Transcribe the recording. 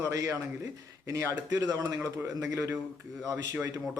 പറയുകയാണെങ്കിൽ ഇനി അടുത്തൊരു തവണ നിങ്ങൾ എന്തെങ്കിലും ഒരു ആവശ്യമായിട്ട് മോട്ടോ